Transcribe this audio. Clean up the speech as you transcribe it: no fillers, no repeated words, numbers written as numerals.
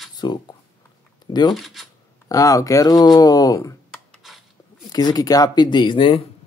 Soco. Entendeu? Ah, eu quero... Que isso aqui que é rapidez, né?